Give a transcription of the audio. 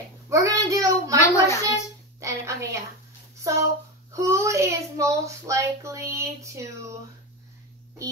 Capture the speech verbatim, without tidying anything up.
We're gonna do my One more question. Then, okay, yeah. So, who is most likely to